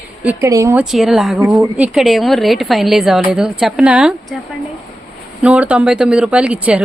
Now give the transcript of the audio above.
ఇక్కడేమో చీర లాగవు, ఇక్కడేమో రేటు ఫైనలైజ్ అవ్వలేదు. చెప్పనా? చెప్పండి. 199 రూపాయలకి ఇచ్చారు.